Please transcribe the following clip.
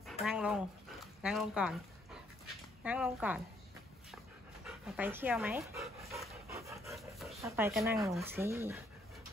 นั่งลง นั่งลงก่อน นั่งลงก่อน ไปเที่ยวไหม ถ้าไปก็นั่งลงสิ